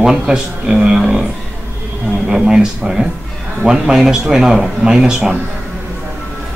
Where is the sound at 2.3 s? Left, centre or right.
Centre.